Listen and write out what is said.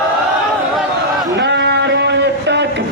নারায়ে।